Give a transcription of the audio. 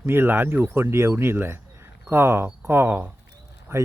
มีหลานอยู่คนเดียวนี่แหละ ก็